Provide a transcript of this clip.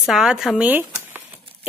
साथ हमें।